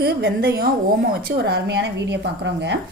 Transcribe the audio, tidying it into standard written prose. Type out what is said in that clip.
வெந்தயம் ஓமம் வச்சு ஒரு அருமையான வீடியோ பார்க்குறோங்க.